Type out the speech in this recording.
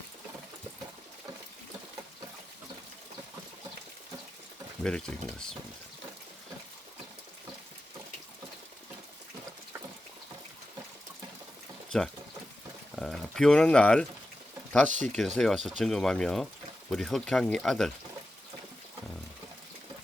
매력적인 것 같습니다. 자, 비 오는 날 다시 견사에 와서 점검하며 우리 흑향이 아들.